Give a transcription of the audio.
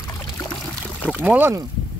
Truk molen.